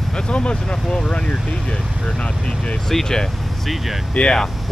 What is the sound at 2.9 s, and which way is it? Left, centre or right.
Speech, centre.